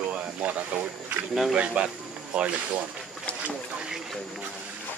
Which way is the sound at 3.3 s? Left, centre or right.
Left.